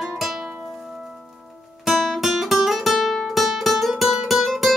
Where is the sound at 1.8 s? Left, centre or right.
Centre.